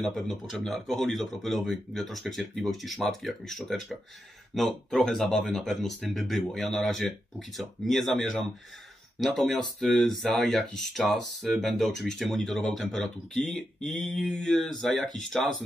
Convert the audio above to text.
Na pewno potrzebny alkohol izopropylowy, troszkę cierpliwości, szmatki, jakaś szczoteczka. No, trochę zabawy na pewno z tym by było. Ja na razie póki co nie zamierzam. Natomiast za jakiś czas będę oczywiście monitorował temperaturki i za jakiś czas,